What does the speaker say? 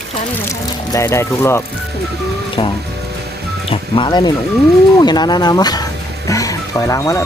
ได้ทุกรอบ ใช่ มาแล้วนี่ โอ้ เห็นนะ มา ถอยหลังมาแล้ว